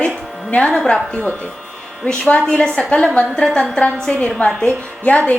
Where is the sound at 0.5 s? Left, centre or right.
Left.